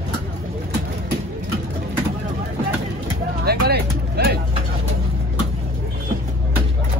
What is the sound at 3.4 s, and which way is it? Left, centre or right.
Music, right.